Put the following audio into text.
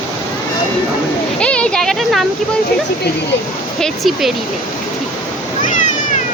এই জায়গাটার নাম কি বলছিল? হেচিপেরি লেক। ঠিক।